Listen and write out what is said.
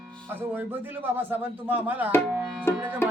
असं वैभव दिलं बाबासाहेबांनी तुम्हा आम्हाला झोपड्याच्या.